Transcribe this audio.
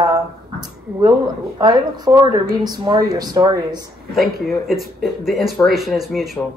I look forward to reading some more of your stories. Thank you. The inspiration is mutual.